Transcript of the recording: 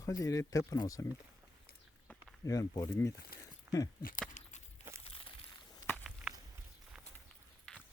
토지 이렇게 덮어놓습니다. 이건 보리입니다.